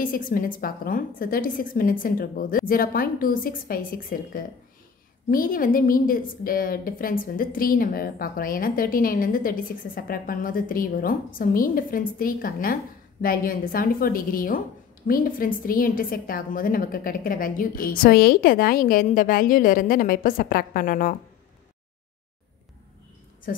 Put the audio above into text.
36 minutes பார்க்குறோம். So 36 மினிட்ஸ்ன்ற போது 0.2656 இருக்குது. மீதி வந்து மீன் டிஃப்ரென்ஸ் வந்து 3 நம்ம பார்க்குறோம். ஏன்னா 39லேருந்து 36 சப்ராக்ட் பண்ணும்போது 3 வரும். ஸோ மீன் டிஃப்ரென்ஸ் 3க்கான வேல்யூ இந்த 74 டிகிரியும் மீன் டிஃப்ரென்ஸ் 3யும் இன்டர்செக்ட் ஆகும்போது நமக்கு கிடைக்கிற வேல்யூ 8. ஸோ 8 தான் இங்கே இந்த வேல்யூலேருந்து நம்ம இப்போ சப்ராக்ட் பண்ணணும். ஸோ.